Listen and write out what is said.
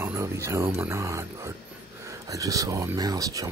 I don't know if he's home or not, but I just saw a mouse jump.